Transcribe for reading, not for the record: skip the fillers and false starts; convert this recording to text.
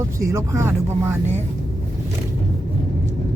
-4 -5 โดยประมาณนี้